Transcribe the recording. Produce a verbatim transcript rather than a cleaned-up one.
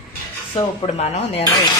So ఇప్పుడు మనం నేను.